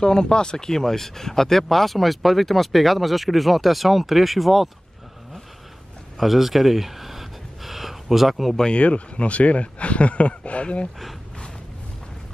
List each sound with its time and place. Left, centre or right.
0.0 s speech: centre
6.1 s a sound: centre
8.7 s speech: left